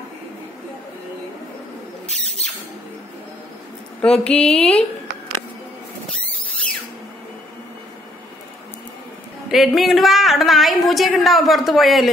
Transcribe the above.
Rocky, Redmi ഇങ്ങോട്ട് വാ. അവിടെ നായും പൂച്ചയൊക്കെ ഉണ്ടാവും പുറത്ത് പോയാല്.